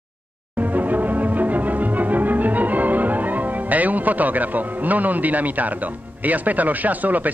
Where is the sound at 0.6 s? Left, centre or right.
Right.